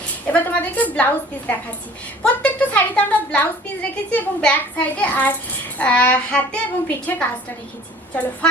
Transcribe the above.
এবার তোমাদেরকে blouse piece দেখাচ্ছি। প্রত্যেকটা শাড়িতে আমরা ব্লাউজ পিস রেখেছি এবং ব্যাক সাইডে আর হাতে এবং পিঠে কাজটা রেখেছি। চলো।